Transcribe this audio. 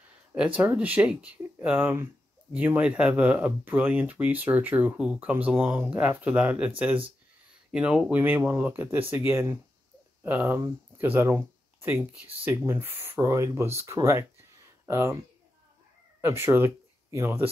It's hard to shake. You might have a brilliant researcher who comes along after that and says, you know, we may want to look at this again, because I don't think Sigmund Freud was correct. I'm sure that, you know, the